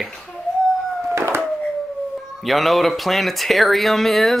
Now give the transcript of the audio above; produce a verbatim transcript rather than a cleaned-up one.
Y'all know what a planetarium is?